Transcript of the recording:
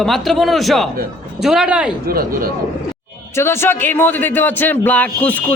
মাত্র 1500 জোড়াটাই। জোড়া জোড়া। তো দর্শক, এই মুহূর্তে দেখতে পাচ্ছেন ব্ল্যাক কুসকুস।